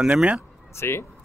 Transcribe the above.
Pandemia? Sí.